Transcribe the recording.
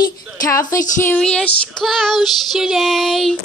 Cafeteria's closed today.